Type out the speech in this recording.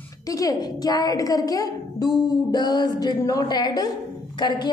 ठीक है, क्या ऐड करके? Do, does, did not add करके।